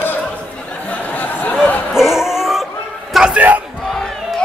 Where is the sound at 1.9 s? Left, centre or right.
Centre.